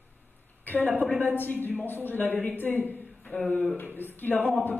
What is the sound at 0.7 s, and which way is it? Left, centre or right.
A man's voice, left.